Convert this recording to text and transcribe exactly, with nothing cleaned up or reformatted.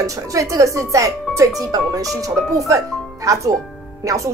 存。所以这个是在最基本我们需求的部分，它做描述。